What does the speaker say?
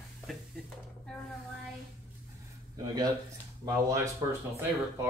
I don't know why. And we got my wife's personal favorite part.